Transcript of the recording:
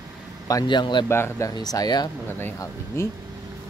Panjang lebar dari saya mengenai hal ini.